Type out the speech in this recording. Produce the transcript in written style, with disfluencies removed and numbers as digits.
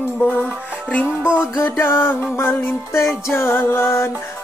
Rimbo, rimbo gedang malinteh jalan.